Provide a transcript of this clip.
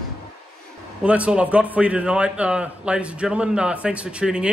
Well, that's all I've got for you tonight, ladies and gentlemen. Thanks for tuning in.